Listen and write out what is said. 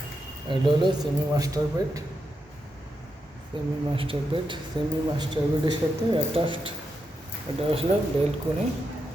এটা হলো semi master bed, semi master bed, semi master বেডের সাথে অ্যাটাচড। এটা হলো বেলকনি।